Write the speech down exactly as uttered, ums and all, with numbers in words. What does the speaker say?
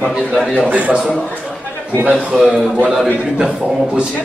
De la meilleure des façons pour être euh, voilà, le plus performant possible.